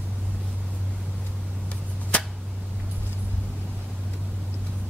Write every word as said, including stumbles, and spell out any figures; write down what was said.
(no speech)